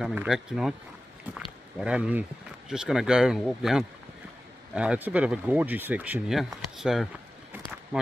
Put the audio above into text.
Coming back tonight, but I'm just going to go and walk down. It's a bit of a gorgy section here, so might